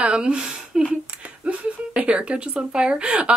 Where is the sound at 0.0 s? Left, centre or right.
Right.